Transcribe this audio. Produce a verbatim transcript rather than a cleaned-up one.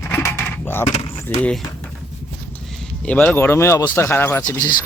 বাপ রে, এবারে গরমে অবস্থা খারাপ আছে, বিশেষ।